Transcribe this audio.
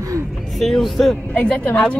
C'est où ça? Exactement.